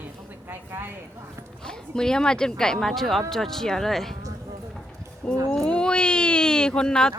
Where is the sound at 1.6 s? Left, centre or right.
Centre.